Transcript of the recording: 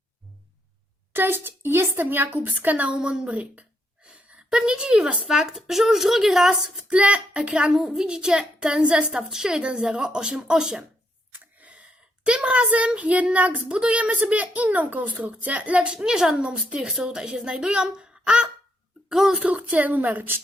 Cześć, jestem Jakub z kanału Monbrick. Pewnie dziwi Was fakt, że już drugi raz w tle ekranu widzicie ten zestaw 31088. Tym razem jednak zbudujemy sobie inną konstrukcję, lecz nie żadną z tych, co tutaj się znajdują, a konstrukcję numer 4.